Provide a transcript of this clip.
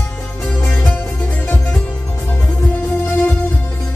(no speech)